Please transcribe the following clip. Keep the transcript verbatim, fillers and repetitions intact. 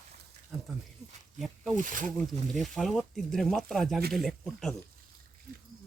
ಅಂತಂದು ಹೇಳಿ. ಎಕ್ಕ ಹುಟ್ಟು ಹೋಗೋದು ಅಂದರೆ ಫಲವತ್ತಿದ್ದರೆ ಮಾತ್ರ ಆ ಜಾಗದಲ್ಲಿ ಎಕ್ಕ ಹುಟ್ಟೋದು.